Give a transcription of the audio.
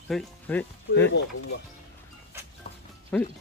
เฮ้ย เฮ้ย เฮ้ย บอกผมว่า เฮ้ย